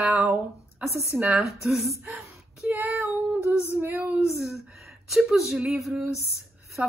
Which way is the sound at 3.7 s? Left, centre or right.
Right.